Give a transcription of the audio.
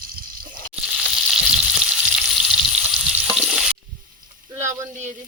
লবণ দিয়ে দিচ্ছি।